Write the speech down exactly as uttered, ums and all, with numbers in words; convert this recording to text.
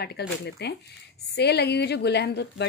Article देख लेते हैं। सेल लगी हुई जो गुल अहमद।